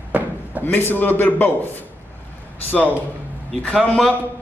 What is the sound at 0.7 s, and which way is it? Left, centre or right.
A man's voice, left.